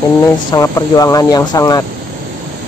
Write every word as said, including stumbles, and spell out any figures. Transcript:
Ini sangat perjuangan yang sangat.